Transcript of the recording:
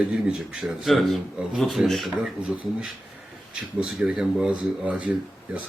Girmeyecekmiş herhalde. Evet, Sanıyorum Ağustos ayına uzatılmış. kadar uzatılmış. Çıkması gereken bazı acil yasa.